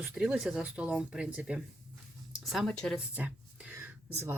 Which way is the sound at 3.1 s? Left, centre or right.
Right.